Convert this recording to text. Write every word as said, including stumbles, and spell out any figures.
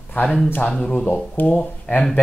다른 잔으로 넣고 and.